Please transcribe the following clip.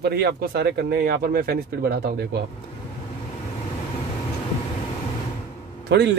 पर ही आपको सारे करने हैं। यहाँ पर मैं फैन स्पीड बढ़ाता हूँ, देखो आप थोड़ी।